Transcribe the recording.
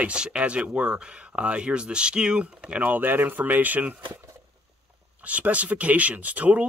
As it were. Here's the SKU and all that information. Specifications. Total